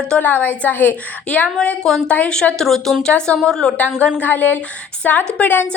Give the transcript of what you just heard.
तो लावायचा आहे. यामुळे कोणताही शत्रू तुमच्यासमोर लोटांगण घालेल. 7 पिढ्यांचं.